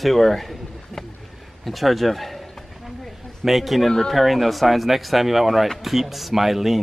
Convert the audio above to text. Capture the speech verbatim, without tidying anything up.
Who are in charge of making and repairing those signs. Next time you might want to write "Keep smiling."